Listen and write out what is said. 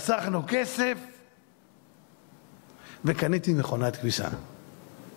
חסכנו כסף וקניתי מכונת כביסה.